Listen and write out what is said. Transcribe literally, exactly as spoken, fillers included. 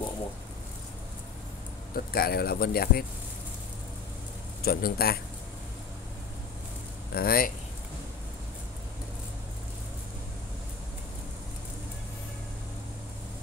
Bộ một. Tất cả đều là vân đẹp hết, chuẩn hương ta. Đấy.